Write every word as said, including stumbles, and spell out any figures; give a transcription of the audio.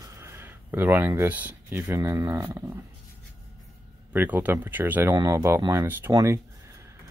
with running this even in uh, pretty cold temperatures. I don't know about minus twenty.